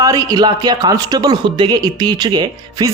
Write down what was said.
ಇಲಾಖೆಯ ಕಾನ್ಸ್ಟೇಬಲ್ ಹುದ್ದೆಗೆ ಇತ್ತೀಚೆಗೆ.